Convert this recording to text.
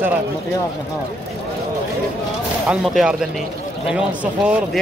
مطيار نهار. على المطيار ذني عيون صفر.